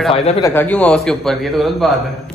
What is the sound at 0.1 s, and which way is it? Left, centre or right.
Speech, centre.